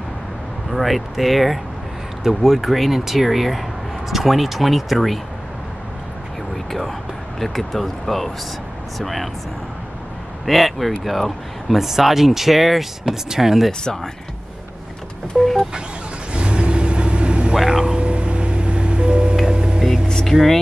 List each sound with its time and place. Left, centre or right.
0.7 s speech: centre
6.5 s whispering: centre
7.3 s speech: centre
10.4 s speech: centre
11.8 s speech: centre
13.0 s speech: centre
13.7 s speech: centre
15.3 s speech: centre
16.3 s vehicle: right
17.6 s speech: centre
17.8 s music: right
20.2 s speech: centre